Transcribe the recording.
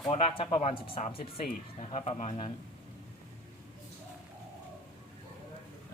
วลนัทสักประมาณ 13-14 นะครับ ประมาณนั้น